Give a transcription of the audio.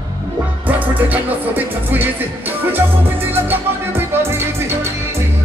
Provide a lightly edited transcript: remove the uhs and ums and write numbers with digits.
Rock with the kind of so we can squeeze it. We jump with the like a money, we no leave it.